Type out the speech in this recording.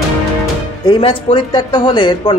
এই ম্যাচ পরিত্যক্ত হলে এরপর